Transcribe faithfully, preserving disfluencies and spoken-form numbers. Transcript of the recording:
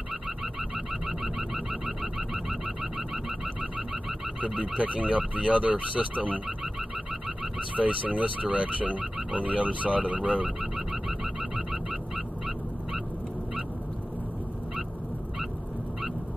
Could be picking up the other system that's facing this direction on the other side of the road.